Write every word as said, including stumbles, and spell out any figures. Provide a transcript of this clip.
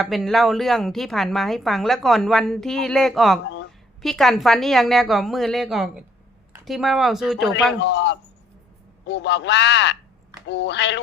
เป็นเล่าเรื่องที่ผ่านมาให้ฟังและก่อนวันที่เลขออก พี่กันฟันนี่ยังแน่ก่อนมือเลขออก ที่มาเว้าสู่โจฟัง ออก ปู่บอกว่า ปู่ให้